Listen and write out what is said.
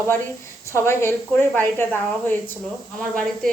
সবাই হেল্প করে বাড়িটা দেওয়া হয়েছিল। আমার বাড়িতে।